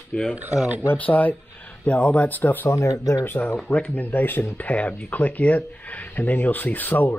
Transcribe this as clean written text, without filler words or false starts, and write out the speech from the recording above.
Yeah. Website. Yeah, all that stuff's on there. There's a recommendation tab. You click it, and then you'll see solar.